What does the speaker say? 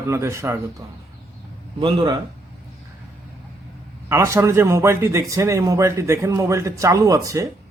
আপনাদের স্বাগত। বন্ধুরা, আমার সামনে যে মোবাইলটি দেখছেন, এই মোবাইলটি দেখেন, মোবাইলটি চালু আছে।